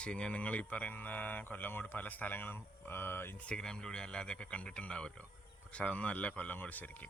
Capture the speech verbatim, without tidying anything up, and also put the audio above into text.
കഴിഞ്ഞാൽ നിങ്ങൾ ഈ പറയുന്ന കൊല്ലങ്കോട് പല സ്ഥലങ്ങളും ഇൻസ്റ്റഗ്രാമിലൂടെ അല്ലാതെയൊക്കെ കണ്ടിട്ടുണ്ടാവുമല്ലോ. പക്ഷെ അതൊന്നും അല്ല കൊല്ലങ്കോട് ശരിക്കും.